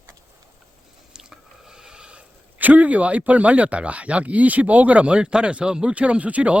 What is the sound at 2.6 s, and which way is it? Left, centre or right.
Speech, right.